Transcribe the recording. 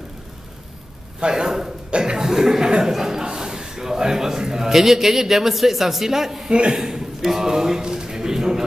Fight now. So I was Can you demonstrate some silat? Maybe not.